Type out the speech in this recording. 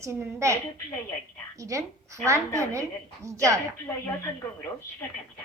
지는데 레드 플레이어입니다. 일은 9한테는 이겨요. 레드 플레이어 선공으로 시작합니다.